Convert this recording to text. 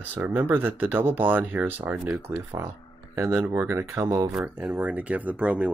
So remember that the double bond here is our nucleophile. And then we're going to come over and we're going to give the bromine.